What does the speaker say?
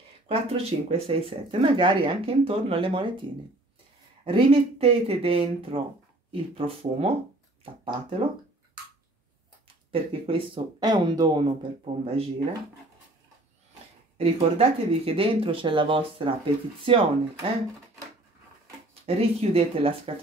4, 5, 6, 7, magari anche intorno alle monetine. Rimettete dentro il profumo, tappatelo, perché questo è un dono per Pombagira. Ricordatevi che dentro c'è la vostra petizione, eh? Richiudete la scatolina.